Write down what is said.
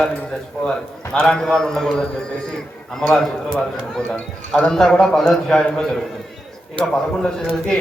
నేను చచ్చిపోవాలి, నాలాంటి వాళ్ళు ఉండకూడదని చెప్పేసి అమ్మవారి చేతిలో వారు చనిపోతారు. అదంతా కూడా 10వ అధ్యాయంలో జరుగుతుంది. ఇక 11 వచ్చేసరికి.